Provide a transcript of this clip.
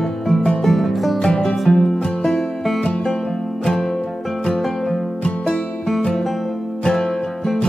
(no speech)